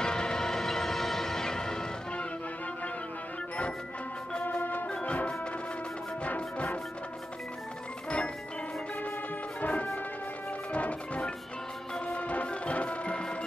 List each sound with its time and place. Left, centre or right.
0.0 s music: centre
4.3 s music: left
4.6 s music: left
4.8 s music: left
6.2 s music: left
9.6 s music: left